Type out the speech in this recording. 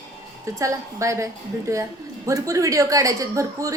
तर चला, bye bye, भेटूया. भरपूर व्हिडिओ काढायचे आहेत, भरपूर.